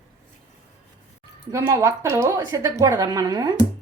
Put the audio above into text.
ఇంకమ్మ ఒక్కలు సిద్దకూడదమ్మ మనము.